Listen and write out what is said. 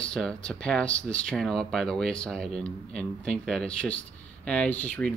To pass this channel up by the wayside and think that it's just, he's just reading.